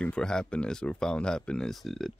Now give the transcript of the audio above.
For happiness or found happiness.